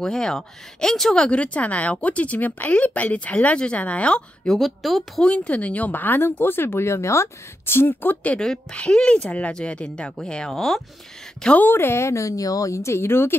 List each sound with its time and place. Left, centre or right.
0.0 s speech: centre
4.5 s a woman's voice: centre
5.2 s speech: centre; by 7.2 s left
7.6 s speech: left
8.4 s speech: centre
11.5 s speech: left